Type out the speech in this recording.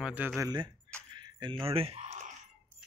ಮಧ್ಯದಲ್ಲಿ ಇಲ್ಲಿ ನೋಡಿ.